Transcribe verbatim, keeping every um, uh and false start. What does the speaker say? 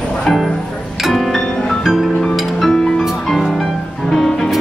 (no speech)